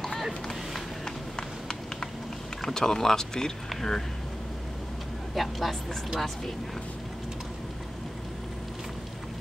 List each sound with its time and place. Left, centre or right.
2.6 s speech: centre
5.3 s a woman's voice: centre